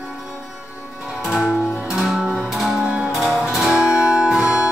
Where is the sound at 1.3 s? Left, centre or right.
Centre.